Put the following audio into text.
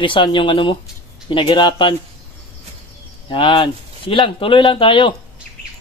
Bilisan yung ano mo, pinaghirapan. Yan. Sige lang, tuloy lang tayo.